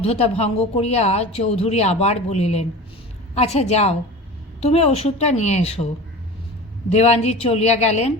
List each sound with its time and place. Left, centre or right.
0.0 s speech: centre
6.9 s speech: left